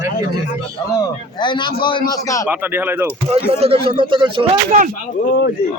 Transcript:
এই নাম কই মাছ কার? পাতা দিয়ে হালাই দাও। কত কইছো, কত কইছো?